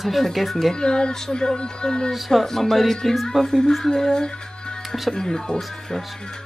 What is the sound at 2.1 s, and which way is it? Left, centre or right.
Speech, centre.